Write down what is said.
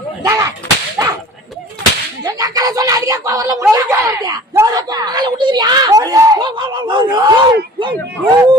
இந்தாங்க, இந்தா. எங்க அக்கால சொல்லாதீங்க, கோவம்ல உனக்கு கோவம் வருது. அப்ப உன் மகளை விட்டுக்கிறியா? ஓ, ஓ, ஓ, ஓ, ஓ, ஓ.